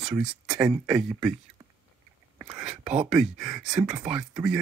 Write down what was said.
Answer is 10ab. Part B, simplify 3.